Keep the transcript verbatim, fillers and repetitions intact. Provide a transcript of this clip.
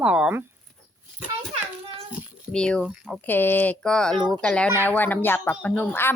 หอม ใครสั่งมา บิว โอเค ก็รู้กันแล้วนะว่าน้ำยาปรับผ้านุ่มอ่ะ